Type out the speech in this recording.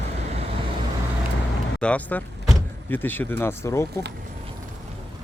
Duster 2011 року.